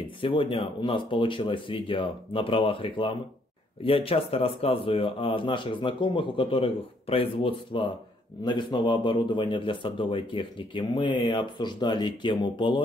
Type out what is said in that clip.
Сегодня у нас получилось видео на правах рекламы. Я часто рассказываю о наших знакомых, у которых производство навесного оборудования для садовой техники. Мы обсуждали тему.